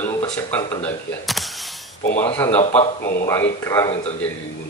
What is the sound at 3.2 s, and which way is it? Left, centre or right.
Speech, centre.